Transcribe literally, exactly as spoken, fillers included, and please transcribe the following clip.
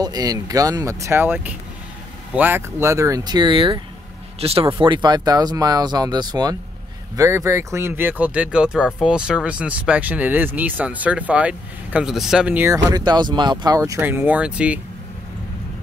In gun metallic, black leather interior. Just over forty-five thousand miles on this one. Very, very clean vehicle. Did go through our full service inspection. It is Nissan certified. Comes with a seven-year, hundred thousand mile powertrain warranty.